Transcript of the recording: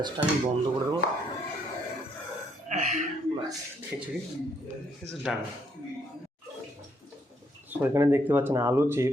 গ্যাসটা আমি বন্ধ করে দেবো। ব্যাস, খিচুড়ি is done. So এখানে দেখতে পাচ্ছেন আলু চিপস।